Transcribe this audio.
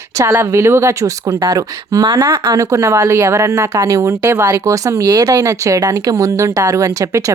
చాలా విలువగా చూసుకుంటారు. మన అనుకున్న వాళ్ళు ఎవరన్నా కానీ ఉంటే వారి కోసం ఏదైనా చేయడానికి ముందుంటారు అని చెప్పి.